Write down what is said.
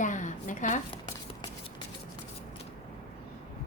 ดาบนะคะ